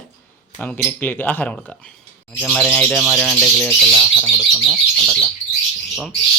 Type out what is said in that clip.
നമുക്കിനി കിളിക്ക് ആഹാരം കൊടുക്കാം. മച്ചന്മാരെ, ഞാൻ ഇതേമാതിരിയാണ് എന്റെ കിളികൾക്കെല്ലാം ആഹാരം കൊടുക്കുന്നത് കണ്ടല്ലോ. അപ്പം.